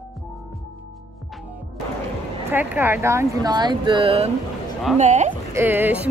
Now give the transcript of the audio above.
Tekrardan günaydın. Ne? Şimdi